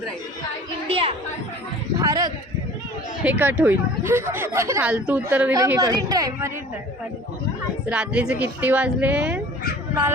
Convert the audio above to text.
India, Bharat. हे cut होईल. फालतू उत्तर दिले, हे cut. Marine drive, marine drive, marine. रात्रीचे किती वाजले? मला.